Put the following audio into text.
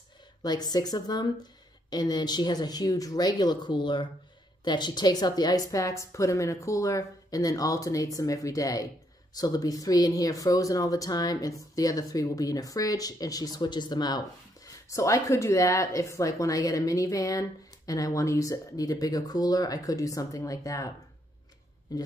like 6 of them. And then she has a huge regular cooler that she takes out the ice packs, put them in a cooler, and then alternates them every day. So there'll be 3 in here frozen all the time, and the other 3 will be in a fridge, and she switches them out. So I could do that if, like, when I get a minivan and I want to use it, need a bigger cooler, I could do something like that. And just